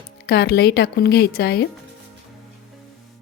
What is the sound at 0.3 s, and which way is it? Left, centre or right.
A woman's voice, left.